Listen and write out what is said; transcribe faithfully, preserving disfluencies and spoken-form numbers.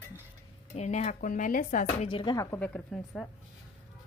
ಎಣ್ಣೆ ಹಾಕೊಂಡ್ಮೇಲೆ ಸಾಸಿವೆ, ಜೀರಿಗೆ ಹಾಕೋಬೇಕ್ರಿ ಫ್ರೆಂಡ್ಸ.